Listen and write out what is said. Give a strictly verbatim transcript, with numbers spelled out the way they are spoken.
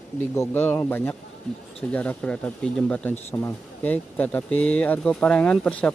Di Google banyak sejarah kereta api jembatan Cisomang. Oke, kereta api Argo Parahyangan persiapan.